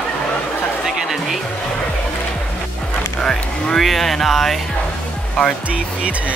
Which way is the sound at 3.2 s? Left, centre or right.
Centre.